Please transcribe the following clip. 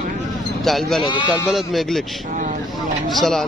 بتاع البلد، بتاع البلد ما يقلقش. الصلاة.